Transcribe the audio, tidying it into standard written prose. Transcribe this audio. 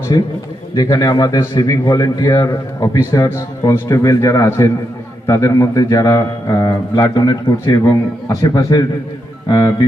যেখানে আমাদের civic volunteer officers, constable যারা আছেন, তাদের মধ্যে যারা ব্লাড ডোনেট করছে এবং আশেপাশের।